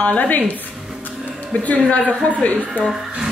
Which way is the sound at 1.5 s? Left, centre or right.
Left.